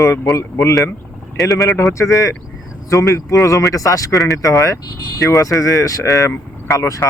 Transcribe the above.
বললেন, এলোমেলোটা হচ্ছে যে পুরো জমিটা চাষ করে নিতে হয়। কেউ আছে যে কালো সার।